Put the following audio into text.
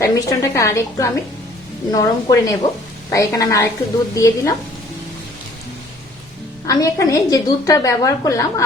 তাই মিশ্রণটাকে আরেকটু আমি নরম করে নেব। তাই এখানে আমি আরেকটু দুধ দিয়ে দিলাম। আমি এখানে যে দুধটা ব্যবহার করলাম,